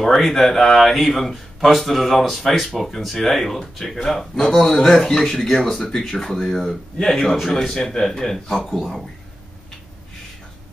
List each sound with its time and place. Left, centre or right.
0.0 s speech: centre